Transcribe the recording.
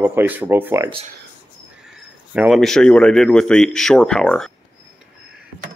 A place for both flags. Now let me show you what I did with the ShorePower.